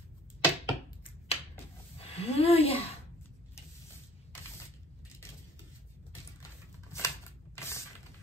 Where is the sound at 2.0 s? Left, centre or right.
Centre.